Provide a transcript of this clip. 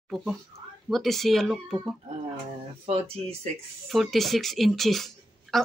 Popo. What is here look, Popo? 46. 46 inches.